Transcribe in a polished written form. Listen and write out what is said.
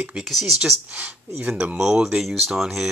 Because he's just, even the mold they used on him.